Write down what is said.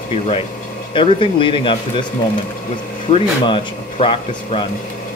Be right. Everything leading up to this moment was pretty much a practice run.